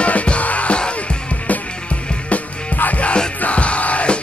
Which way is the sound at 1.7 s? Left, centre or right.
Left.